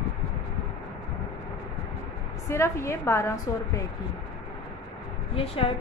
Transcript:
सिर्फ ये 1200 रुपये की। ये शर्ट।